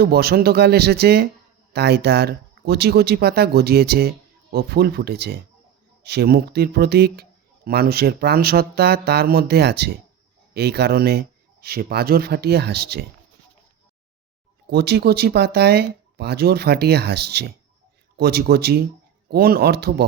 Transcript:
বসন্তকাল এসেছে, তাই তার কচি কচি পাতা গজিয়েছে ও ফুল ফুটেছে। সে মুক্তির প্রতীক, মানুষের প্রাণসত্তা তার মধ্যে আছে। এই কারণে সে পাঁজর ফাটিয়ে হাসছে। কচি কচি পাতায় পাঁজর ফাটিয়ে হাসছে। কচি কচি কোন অর্থ?